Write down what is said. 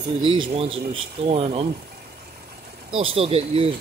Through these ones and restoring them. They'll still get used.